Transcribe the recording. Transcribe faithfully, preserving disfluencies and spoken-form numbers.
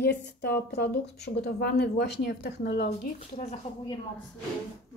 Jest to produkt przygotowany właśnie w technologii, która zachowuje moc.